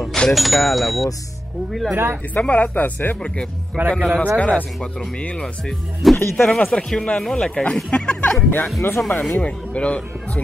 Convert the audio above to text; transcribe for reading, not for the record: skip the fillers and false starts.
Fresca a la voz. Júbilame. Y están baratas, ¿eh? Porque creo que andan más caras, en 4000 o así. Ahorita nada más traje una, ¿no? La cagué. Ya, no son para mí, güey. Pero si